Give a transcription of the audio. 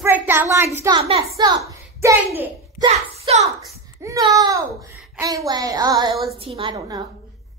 Frick, that line just got messed up. Dang it. That sucks. No. Anyway, it was a team I don't know.